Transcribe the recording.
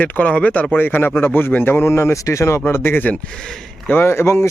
Set করা হবে, তারপরে এখানে আপনারা বসবেন, যেমন অন্যান্য স্টেশনেও আপনারা দেখেছেন। এবার এবং।